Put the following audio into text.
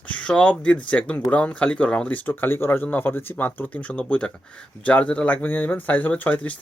সব দিয়ে দিচ্ছি, একদম গোডাউন খালি করার, আমাদের স্টক খালি করার জন্য অফার দিচ্ছি মাত্র 390 টাকা। যার যেটা লাগবে নিয়ে নেবেন। সাইজ হবে 36।